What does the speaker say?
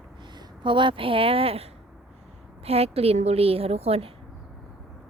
เพราะว่าแพ้กลิ่นบุหรี่ค่ะทุกคน